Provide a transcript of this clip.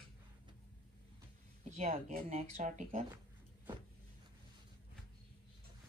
ये आ गया next article.